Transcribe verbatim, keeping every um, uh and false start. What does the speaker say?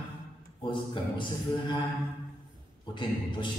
我跟我师傅哈，我跟我。